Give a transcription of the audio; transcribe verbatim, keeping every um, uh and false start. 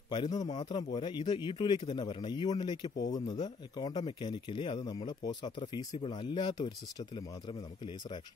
വരുന്നത് മാത്രം പോരാ, ഇത് ഇ ടുവിലേക്ക് തന്നെ വരണം. ഇ വണ്ണിലേക്ക് പോകുന്നത് ക്വാണ്ടം മെക്കാനിക്കലി അത് നമ്മൾ പോസ് അത്ര ഫീസിബിൾ അല്ലാത്ത ഒരു സിസ്റ്റത്തിൽ മാത്രമേ നമുക്ക് ലേസർ ആക്ഷൻ.